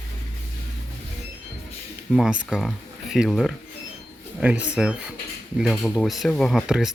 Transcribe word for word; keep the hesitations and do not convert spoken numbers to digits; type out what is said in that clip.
Маска філер Elseve для волосся, вага триста.